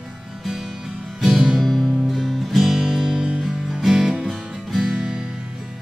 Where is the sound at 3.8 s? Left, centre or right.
Centre.